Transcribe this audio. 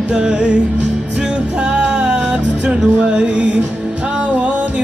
Day, too hard to turn away. I want you.